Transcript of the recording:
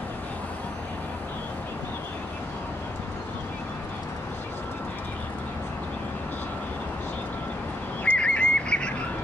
(no speech)